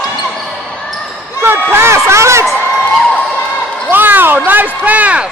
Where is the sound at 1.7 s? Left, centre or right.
Right.